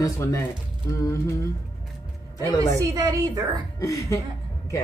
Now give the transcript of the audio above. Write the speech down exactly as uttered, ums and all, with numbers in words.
This one that. Mm-hmm. I didn't even like see that either. Okay.